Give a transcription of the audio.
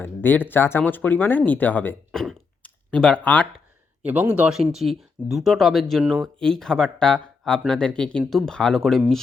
1.5 চা চামচ পরিমাণে নিতে হবে। এবার 8 এবং 10 ইঞ্চি দুটো টবের জন্য এই খাবারটা আপনাদেরকে কিন্তু ভালো করে মিশিয়ে।